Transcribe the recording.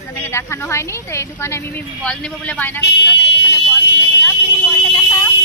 আপনাদেরকে দেখানো হয়নি। তো এই দোকানে মিমি বল নেবো বলে বায়না করছিল, তো এই দোকানে বল কিনে দিলাম। বলটা দেখাও।